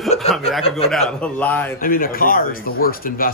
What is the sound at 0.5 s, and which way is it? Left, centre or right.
Speech, centre.